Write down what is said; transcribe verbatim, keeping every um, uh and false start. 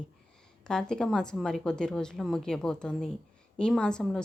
కార్తీక మాసం మరికొద్ది రోజుల్లో ముగియబోతోంది. ఈ మాసంలో.